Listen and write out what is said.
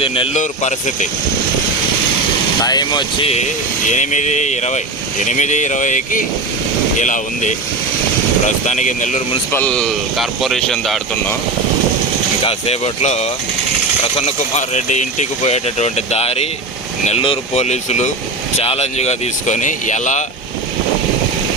నెల్లూరు పరిస్థితి. టైం వచ్చి 8:20, 8:20కి ఇలా ఉంది. ప్రస్తుతానికి నెల్లూరు మున్సిపల్ కార్పొరేషన్ దాటుతున్నాం. ఇంకా సేపట్లో ప్రసన్న కుమార్ రెడ్డి ఇంటికి పోయేటటువంటి దారి నెల్లూరు పోలీసులు ఛాలెంజ్గా తీసుకొని ఎలా.